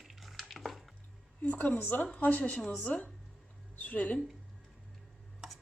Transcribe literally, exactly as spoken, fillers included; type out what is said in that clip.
Yufkamıza haşhaşımızı sürelim.